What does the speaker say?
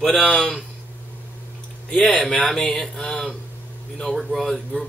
But yeah, man. I mean, you know, Rick Ross.